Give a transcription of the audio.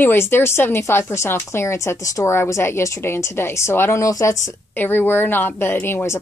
Anyways, there's 75% off clearance at the store I was at yesterday and today. So I don't know if that's everywhere or not, but anyways, I